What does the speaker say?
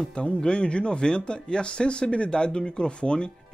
Um ganho de 90 e a sensibilidade do microfone.